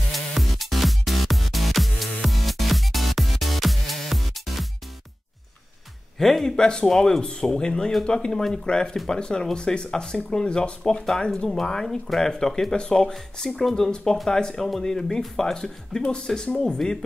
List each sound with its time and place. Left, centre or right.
0.1 s music: centre
6.1 s speech: centre
10.8 s speech: centre
12.7 s speech: left
13.0 s speech: centre
14.4 s speech: centre
16.7 s speech: centre